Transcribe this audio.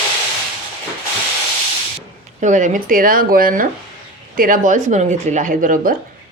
हे बघा, मी 13 गोळ्यांना 13 बॉल्स बनवून घेतलेले आहेत, बरोबर.